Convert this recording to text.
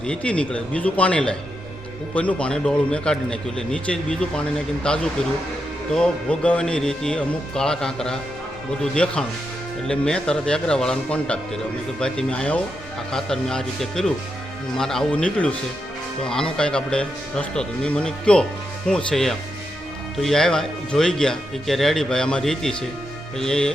રેતી નીકળે, બીજું પાણી લાય. ઉપરનું પાણી ડોળું મેં કાઢી નાખ્યું, એટલે નીચે બીજું પાણી નાખીને તાજું કર્યું તો ભોગાવાની રેતી, અમુક કાળા કાંકરા બધું દેખાણું. એટલે મેં તરત એગ્રાવાળાનો કોન્ટેક્ટ કર્યો. મેં કીધું, ભાઈ, તમે અહીંયા આવો, આ ખાતર મેં આ રીતે કર્યું અને મારે આવું નીકળ્યું છે, તો આનો કાંઈક આપણે રસ્તો, તો મેં મને કયો શું છે એમ. તો એ આવ્યા, જોઈ ગયા, એ કે રેડી ભાઈ, આમાં રેતી છે. પછી એ.